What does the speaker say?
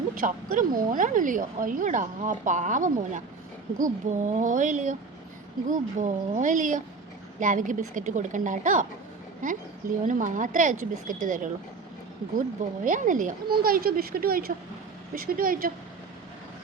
ചക്കര മോനാണ് ലിയോ. അയ്യോടാ പാവ മോനാ. Good boy Leo, good boy Leo. ലാവിക്ക് biscuit കൊടുക്കണ്ട കേട്ടോ. ലിയോന് മാത്രമേ അച്ചു ബിസ്ക്കറ്റ് തരുള്ളൂ. ഗുഡ് ബോയ് ആണ് ലിയോ. മോൻ കഴിച്ചോ, ബിസ്ക്കറ്റ് കഴിച്ചോ, ബിസ്ക്കറ്റ് കഴിച്ചോ.